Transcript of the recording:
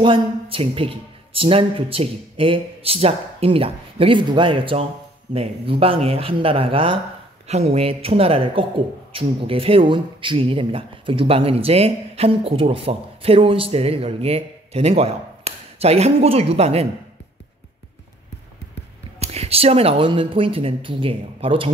후한 쟁패기, 진한 교체기의 시작입니다. 여기서 누가 이겼죠? 네, 유방의 한나라가 항우의 초나라를 꺾고 중국의 새로운 주인이 됩니다. 그래서 유방은 이제 한 고조로서 새로운 시대를 열게 되는 거예요. 자, 이 한고조 유방은 시험에 나오는 포인트는 두 개예요. 바로.